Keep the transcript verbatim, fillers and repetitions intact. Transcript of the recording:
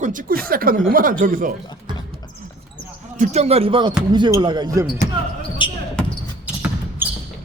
찍고 시작하는구만 저기서. 득점과 리바가 동시에 올라가 이 점이.